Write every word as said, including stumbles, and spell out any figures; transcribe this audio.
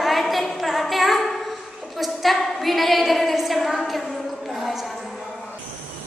पढ़ाते पढ़ाते हैं और पुस्तक भी नहीं है, इधर उधर से मांग के हम लोग को पढ़ाया जा रहा है।